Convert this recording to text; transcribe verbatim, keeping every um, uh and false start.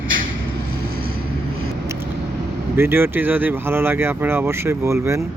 ভিডিওটি যদি ভালো লাগে আপনারা অবশ্যই বলবেন।